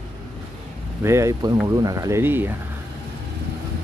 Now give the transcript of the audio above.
Ve, ahí podemos ver una galería.